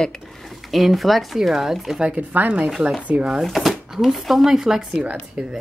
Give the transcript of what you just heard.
In flexi rods, if I could find my flexi rods. Who stole my flexi rods? Here they